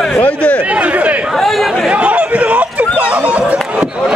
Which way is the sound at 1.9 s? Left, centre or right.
Right.